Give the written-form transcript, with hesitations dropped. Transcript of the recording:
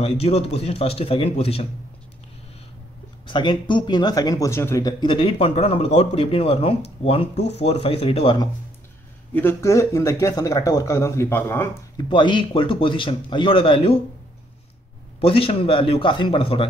Zeroth position first, second position, second 2 பின்னா second position சொல்லிட்டு இதை டெலிட் பண்ணிட்டோம்னா நம்மளுக்கு அவுட்புட் எப்படின்னு வரணும், 1 2 4 5 சொல்லிட்டு வரணும். இதுக்கு இந்த கேஸ் வந்து கரெக்டாக ஒர்க் ஆகுதான்னு சொல்லி பார்க்கலாம். இப்போ I equal to position, ஐயோட வேல்யூ பொசிஷன் வேல்யூக்கு அசைன் பண்ண சொல்கிறேன்.